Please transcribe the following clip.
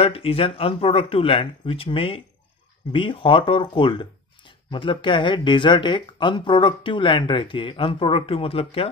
Is an unproductive land which may be hot or cold. मतलब क्या है, desert एक अनप्रोडक्टिव land रहती है। अनप्रोडक्टिव मतलब क्या?